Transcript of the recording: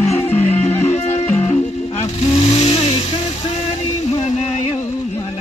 आफूलाई कसरी मनायौ।